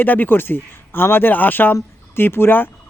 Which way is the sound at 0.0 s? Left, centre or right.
Left.